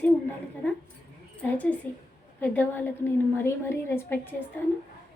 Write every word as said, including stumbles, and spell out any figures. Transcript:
ఉండాలి కదా. దయచేసి పెద్దవాళ్ళకు నేను మరీ మరీ రెస్పెక్ట్ చేస్తాను.